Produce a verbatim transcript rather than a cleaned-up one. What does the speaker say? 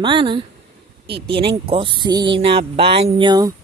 Semana y tienen cocina, baño.